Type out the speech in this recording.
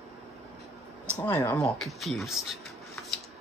I'm all confused.